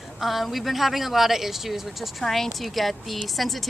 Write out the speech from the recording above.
We've been having a lot of issues with just trying to get the sensitivity.